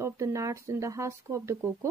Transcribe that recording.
Of the nuts in the husk of the cocoa.